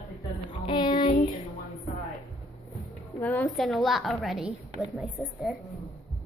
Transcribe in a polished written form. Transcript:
It doesn't all need to be in the one side. My mom's done a lot already with my sister.